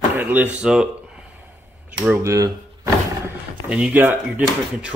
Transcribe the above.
It lifts up. It's real good. And you got your different controls.